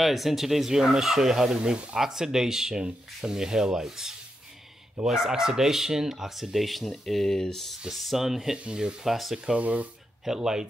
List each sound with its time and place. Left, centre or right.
0.0 s speech: centre
7.9 s speech: centre
8.7 s speech: right
9.0 s speech: centre
9.6 s speech: right
10.2 s speech: centre